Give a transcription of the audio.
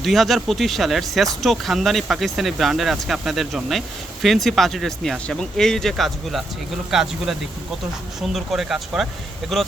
2025 সালের শ্রেষ্ঠ খানদানি পাকিস্তানি ব্র্যান্ডের আজকে আপনাদের জন্য fancy party dress নিয়ে আসে। এবং এই যে কাজগুলো আছে, এগুলো কাজগুলো দেখুন কত সুন্দর করে কাজ করা। এগুলো।